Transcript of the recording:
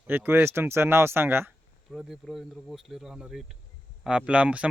एक वेळेस तुमचं नाव सांगा. प्रदीप रवींद्र भोसले, राहणार हिट. आपला.